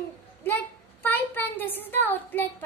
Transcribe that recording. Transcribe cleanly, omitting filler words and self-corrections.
Inlet pipe and this is the outlet pipe.